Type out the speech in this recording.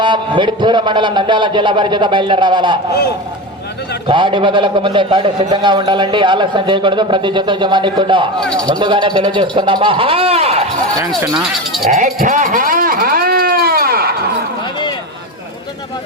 మిడుతూరు మండలం, నంద్యాల జిల్లా వారి జత బయలుదేరి రావాలా. కాడి బదలకు ముందే కాడి సిద్ధంగా ఉండాలండి, ఆలస్యం చేయకూడదు. ప్రతి జత యజమాని కూడా ముందుగానే తెలియజేస్తున్నామా. Thanks అన్న. ఏఖా.